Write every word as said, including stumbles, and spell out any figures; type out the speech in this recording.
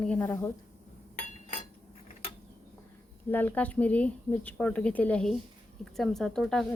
घेणार आहोत. लाल काश्मीरी मिरची पावडर घेतलेली आहे, एक चमचा तो टाक.